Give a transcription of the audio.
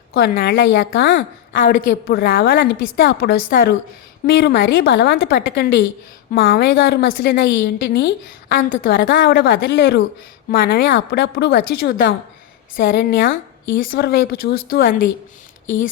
కొన్నాళ్ళయ్యాక ఆవిడకి ఎప్పుడు రావాలనిపిస్తే అప్పుడు వస్తారు. మీరు మరీ బలవంత పెట్టకండి. మామయ్య గారు మసిలిన ఈ ఇంటిని అంత త్వరగా ఆవిడ వదలలేరు. మనమే అప్పుడప్పుడు వచ్చి చూద్దాం. శరణ్య ఈశ్వర్ వైపు చూస్తూ అంది.